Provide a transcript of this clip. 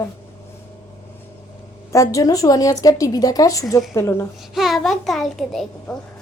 তার জন্য সুহানি আজকে আর টিভি দেখার সুযোগ পেল না। হ্যাঁ, আবার কালকে দেখবো।